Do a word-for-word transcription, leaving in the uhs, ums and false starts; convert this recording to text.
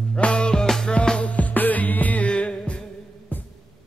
All across the years.